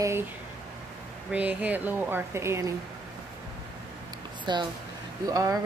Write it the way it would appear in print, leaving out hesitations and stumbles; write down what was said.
Redhead little Arthur Annie. So you already.